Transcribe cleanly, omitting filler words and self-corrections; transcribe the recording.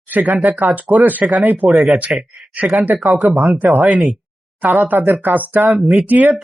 সেখানটা কাজ করে সেখানেই পড়ে গেছে, সেখানটা কাউকে ভাঙতে হয়নি। তারা তাদের কাজটা মিটিয়ে।